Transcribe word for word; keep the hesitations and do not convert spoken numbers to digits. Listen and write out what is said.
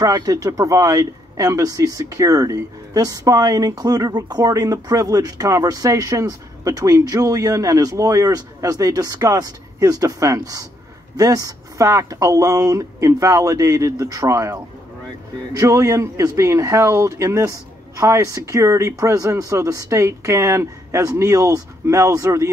Contracted to provide embassy security. This spying included recording the privileged conversations between Julian and his lawyers as they discussed his defense. This fact alone invalidated the trial. Julian is being held in this high security prison so the state can, as Niels Melzer, the